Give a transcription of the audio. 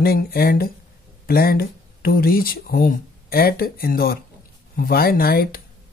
And planned to reach home at Indore by night.